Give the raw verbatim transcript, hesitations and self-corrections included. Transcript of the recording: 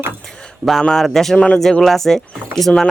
বা আমার দেশের মানুষ যেগুলো আছে কিছু মানুষ।